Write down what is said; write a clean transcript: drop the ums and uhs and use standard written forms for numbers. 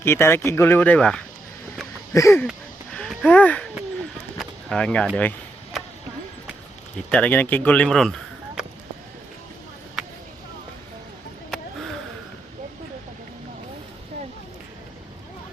Kita na kigol mo ba? Hanga di oy. Kita lagi ng kigol mo ron.